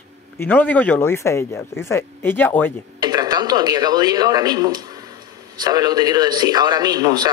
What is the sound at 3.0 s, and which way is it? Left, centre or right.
A man's voice, centre.